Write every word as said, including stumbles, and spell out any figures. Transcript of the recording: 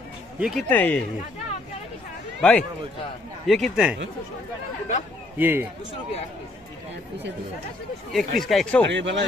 ये कितना है ये ये भाई ये कितना है? ये एक पीस का एक सौ।